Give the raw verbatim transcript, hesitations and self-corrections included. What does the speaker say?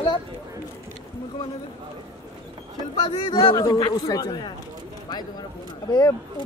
शिल्पा जी इधर उधर उस साइड चल। भाई तुम्हारा फोन। अबे।